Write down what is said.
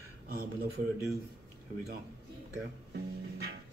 But no further ado, here we go. Okay.